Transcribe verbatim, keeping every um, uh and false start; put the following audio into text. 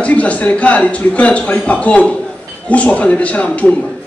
Taratibu za serikali tulikwenda tukalipa kodi kuhusu wafanyabiashara mtumba.